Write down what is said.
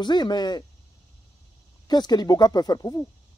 Mais qu'est-ce que l'Iboga peut faire pour vous?